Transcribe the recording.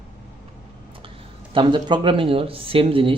তো আমাদের প্রোগ্রামিংয়ের সেম জিনিস।